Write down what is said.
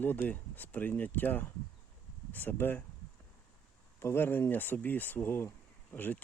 Сприйняття себе, повернення собі свого життя.